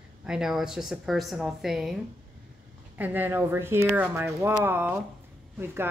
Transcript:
I know it's just a personal thing. And then over here on my wall, we've got